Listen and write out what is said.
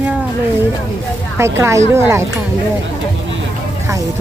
เลยไปไกลด้วยหลายทางด้วย ไข่